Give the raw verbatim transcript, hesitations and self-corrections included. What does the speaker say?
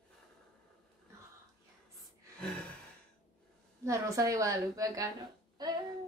Oh, yes. La Rosa de Guadalupe acá, ¿no?